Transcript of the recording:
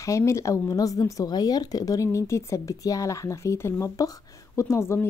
حامل أو منظم صغير تقدري ان انتي تثبتيه على حنفية المطبخ وتنظمي.